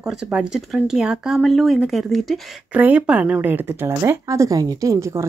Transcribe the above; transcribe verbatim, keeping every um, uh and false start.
കുറച്ച് budget friendly ആക്കാമല്ലോ എന്ന് കരുതിയിട്ട് ക്രേപ്പാണ് ഇവിടെ എടുത്തിട്ടുള്ളത്. അത് കഴിഞ്ഞിട്ട് എനിക്ക് കുറച്ച്